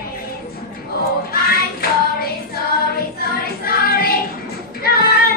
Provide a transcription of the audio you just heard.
Oh, I'm sorry, sorry, sorry, sorry.